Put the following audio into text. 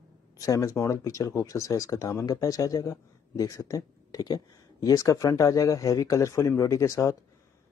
Same as model picture खूबसूरत सा इसका दामन का पैच आ जाएगा, देख सकते हैं, ठीक है। ये इसका फ्रंट आ जाएगा heavy colourful embroidery के साथ।